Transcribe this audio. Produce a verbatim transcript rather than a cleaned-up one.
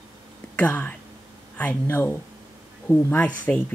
God, I know who my Savior.